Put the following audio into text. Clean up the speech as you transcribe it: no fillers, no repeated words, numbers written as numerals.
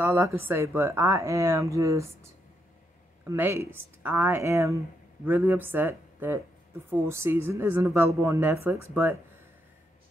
All I can say, but I am just amazed. I am really upset that the full season isn't available on Netflix, but